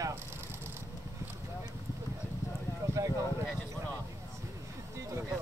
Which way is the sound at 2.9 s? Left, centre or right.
Right.